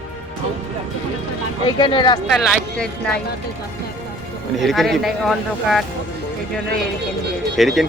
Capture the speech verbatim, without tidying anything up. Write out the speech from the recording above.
এইখানে রাস্তায় light tight নাই। মানে হেরিকেন কি? কারেন্ট নাই, অন্ধকার, এই জন্য হেরিকেন দিয়ে। হেরিকেন।